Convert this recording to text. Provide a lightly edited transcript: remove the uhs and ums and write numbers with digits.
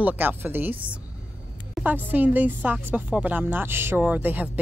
Look out for these. I've seen these socks before, but I'm not sure. They have